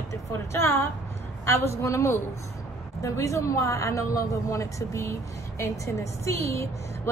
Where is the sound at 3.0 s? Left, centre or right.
Left.